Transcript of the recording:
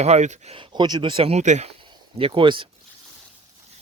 Хочуть досягнути якогось.